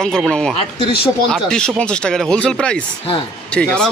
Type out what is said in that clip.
করবো না মামা। 3850। 3850 টাকা, এটা হোলসেল প্রাইস। হ্যাঁ। ঠিক আছে। যারা।